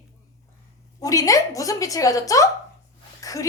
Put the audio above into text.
우리는 무슨 빛을 가졌죠?